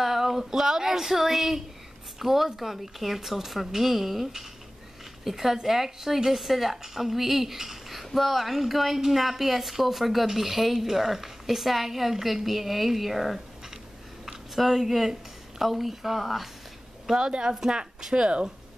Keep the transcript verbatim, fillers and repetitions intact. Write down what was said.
Well, actually, school is going to be canceled for me because actually they said we, well, I'm going to not be at school for good behavior. They said I have good behavior, so I get a week off. Well, that's not true.